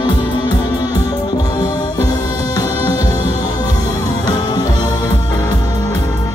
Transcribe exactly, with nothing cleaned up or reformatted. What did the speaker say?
(no speech)